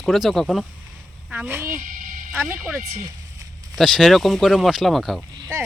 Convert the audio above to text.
করেছো কখনো? আমি করেছি। তা সেরকম করে মশলা মাখাও।